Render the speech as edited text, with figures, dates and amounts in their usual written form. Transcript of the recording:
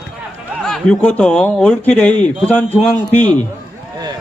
6쿼터 올킬 A 부산중앙 B.